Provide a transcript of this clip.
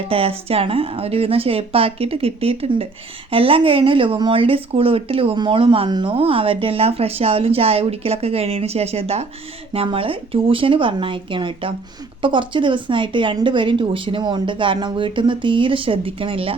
ടേസ്റ്റാണ്. ഒരുവിധം ഷേപ്പാക്കിയിട്ട് കിട്ടിയിട്ടുണ്ട്. എല്ലാം കഴിഞ്ഞ് ലുബമോളുടെ സ്കൂൾ വിട്ട് ലുബമോളും വന്നു. അവരുടെ എല്ലാം ഫ്രഷ് ആവലും ചായ കുടിക്കലൊക്കെ കഴിഞ്ഞതിന് ശേഷം ഇതാ നമ്മൾ ട്യൂഷന് പറഞ്ഞയക്കണം കേട്ടോ. ഇപ്പോൾ കുറച്ച് ദിവസമായിട്ട് രണ്ടുപേരും ട്യൂഷന് പോകുന്നുണ്ട്. കാരണം വീട്ടിൽ നിന്ന് തീരെ ശ്രദ്ധിക്കണില്ല.